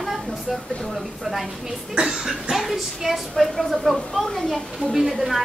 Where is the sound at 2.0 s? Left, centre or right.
Centre.